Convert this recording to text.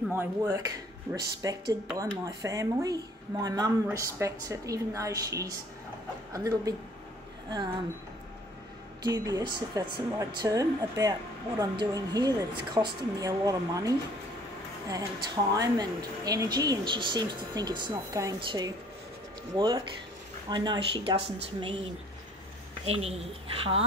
My work respected by my family. My mum respects it, even though she's a little bit dubious, if that's the right term, about what I'm doing here, that it's costing me a lot of money and time and energy, and she seems to think it's not going to work. I know she doesn't mean any harm.